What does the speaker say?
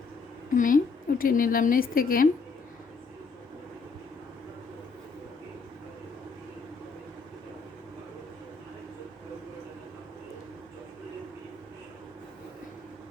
আমি উঠিয়ে নিলাম নিচ থেকে।